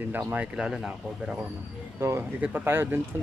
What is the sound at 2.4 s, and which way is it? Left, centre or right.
Speech, right.